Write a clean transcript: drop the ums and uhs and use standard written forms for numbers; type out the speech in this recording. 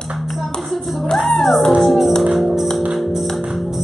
Там виждам, че добре сте се насочили.